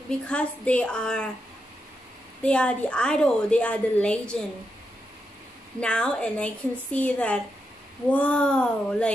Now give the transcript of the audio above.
Because they are the idol, they are the legend now, and I can see that, wow,